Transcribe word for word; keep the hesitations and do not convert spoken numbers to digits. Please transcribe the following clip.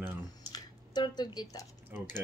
Now. Tortuguita. Okay.